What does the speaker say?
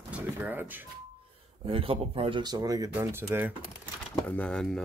To the garage. I got a couple projects I want to get done today, and then